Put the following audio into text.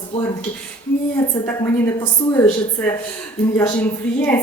Блогери такі: "Ні, це так мені не пасує, вже це я ж інфлюєнсер".